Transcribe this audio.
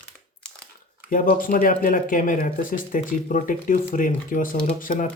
या बॉक्समध्ये आपल्याला कॅमेरा तसेच त्याची प्रोटेक्टिव्ह फ्रेम किंवा संरक्षणात्मक.